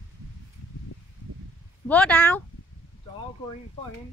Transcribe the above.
Hvor down? Dog going for him.